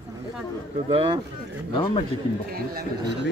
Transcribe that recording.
תודה. למה מדליקים בחוץ? תגיד לי.